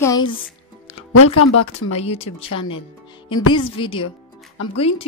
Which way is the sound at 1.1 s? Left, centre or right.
Left.